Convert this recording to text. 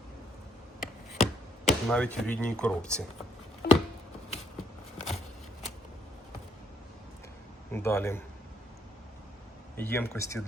Навіть у рідній коробці. Далі. Ємкості.